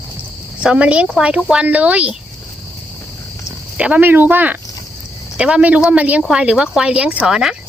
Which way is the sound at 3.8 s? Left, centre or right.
Right.